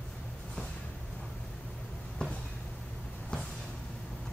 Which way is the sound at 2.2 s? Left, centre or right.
Centre.